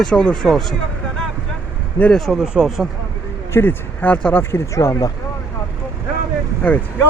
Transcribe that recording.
Neresi olursa olsun. Neresi olursa olsun. Kilit. Her taraf kilit şu anda. Evet.